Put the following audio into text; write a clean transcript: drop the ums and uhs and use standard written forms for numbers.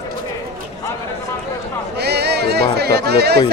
हे भारतातलं पहिलं.